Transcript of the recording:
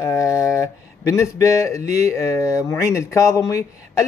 بالنسبة لمعين الكاظمي.